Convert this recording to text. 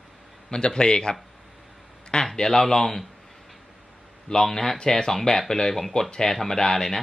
มันจะ play ครับ อ่ะ เดี๋ยวเราลองนะฮะ แชร์ 2 แบบไปเลย ผมกดแชร์ธรรมดาเลยนะ